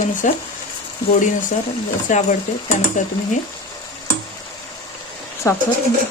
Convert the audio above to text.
अनुसार, गोडीनुसार जसे आवडते त्यानुसार तुम्ही हे साखर.